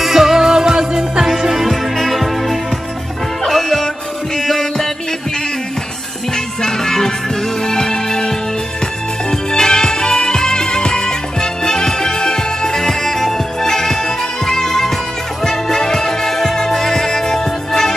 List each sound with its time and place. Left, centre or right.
0.0 s music: centre
6.3 s music: centre